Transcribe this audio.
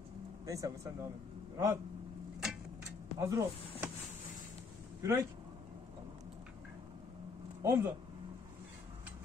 Neyse ama sen devam et. Rahat. Hazır ol. Kürek. Omza.